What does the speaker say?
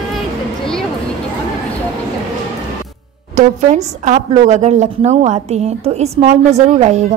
तो चलिए होली की हम भी शॉपिंग करते हैं। तो फ्रेंड्स, आप लोग अगर लखनऊ आते हैं तो इस मॉल में ज़रूर आइएगा।